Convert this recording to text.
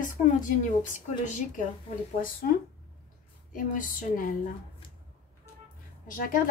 Qu'est-ce qu'on nous dit au niveau psychologique pour les poissons? Émotionnel. Je regarde.